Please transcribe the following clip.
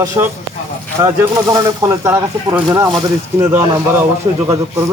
দর্শক, যে কোনো ধরনের ফলের চারা গাছের প্রয়োজনে আমাদের স্ক্রিনে দেওয়া নাম্বারে অবশ্যই যোগাযোগ করবেন।